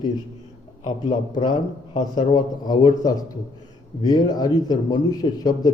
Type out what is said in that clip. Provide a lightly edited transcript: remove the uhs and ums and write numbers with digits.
आपला प्राण हा सर्वात आवडता असतो. वेळ आली तर मनुष्य शब्द.